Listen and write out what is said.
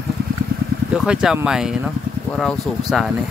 เดี๋ยวค่อยจำใหม่เนาะ ว่าเราสูบสระเนี่ย